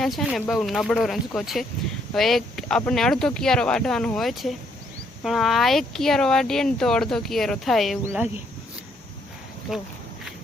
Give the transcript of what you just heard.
છે ને બહુ નબળો રંજકો છે. હવે એક આપણને અડધો કિયારો વાઢવાનો હોય છે, પણ આ એક કિયારો વાઢીએ ને તો અડધો કિયારો થાય એવું લાગે. તો.